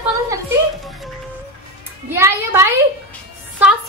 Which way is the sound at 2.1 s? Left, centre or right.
Centre.